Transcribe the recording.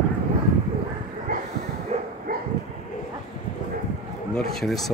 Bunlar kenese.